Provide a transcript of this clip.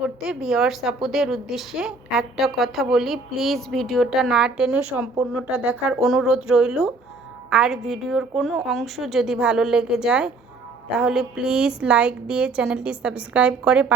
করতে ভিউয়ার্স আপুদের উদ্দেশ্যে একটা কথা বলি, প্লিজ ভিডিওটা না টেনে সম্পূর্ণটা দেখার অনুরোধ রইল। আর ভিডিওর কোনো অংশ যদি ভালো লেগে যায় তাহলে প্লিজ লাইক দিয়ে চ্যানেলটি সাবস্ক্রাইব করে।